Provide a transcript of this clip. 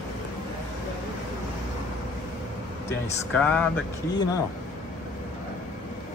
Tem a escada aqui, né?